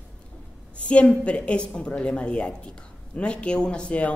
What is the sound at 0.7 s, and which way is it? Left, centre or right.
A woman's voice, left.